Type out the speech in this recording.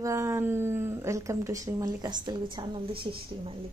Welcome to Sri Mallika's Telugu channel. This is Sri Mallika.